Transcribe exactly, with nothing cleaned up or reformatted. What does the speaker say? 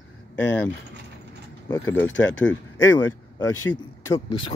And look at those tattoos. Anyways, uh, she took the